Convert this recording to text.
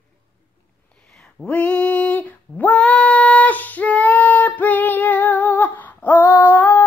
We worship you, oh.